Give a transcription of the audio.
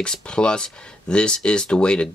Plus, this is the way to